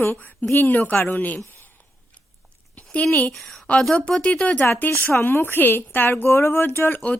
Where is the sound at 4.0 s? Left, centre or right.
Left.